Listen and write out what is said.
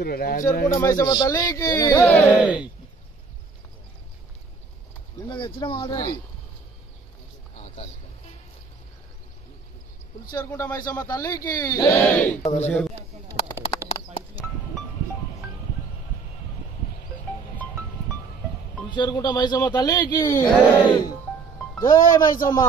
పులిచేరుకుంట మైసమ్మ తల్లికి. నిన్న తెచ్చినాం ఆల్రెడీ. పులిచేరుకుంట మైసమ్మ తల్లికి. పులిచేరుకుంట మైసమ్మ తల్లికి జై మైసమ్మ.